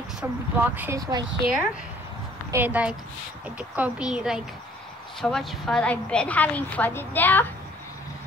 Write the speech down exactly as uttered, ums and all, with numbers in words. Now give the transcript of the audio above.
Some boxes right here, and like it's gonna be like so much fun. I've been having fun in there.